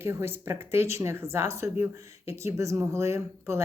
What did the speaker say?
Якихось практичних засобів, які би змогли полегшити.